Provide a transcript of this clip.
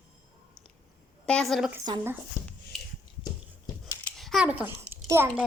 Beyazlara bakın sen de. Hadi bakalım. Diğerleri.